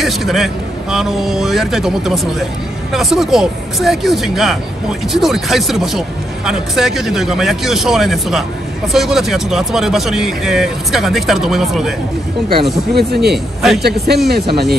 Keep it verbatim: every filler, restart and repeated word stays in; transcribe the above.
形式でね、あのー、やりたいと思ってますので、なんかすごいこう草野球人がもう一堂に会する場所、あの草野球人というか、まあ、野球少年ですとか、まあ、そういう子たちがちょっと集まる場所に、えー、ふつかかんできたらと思いますので、今回あの特別に先着せんめい様に。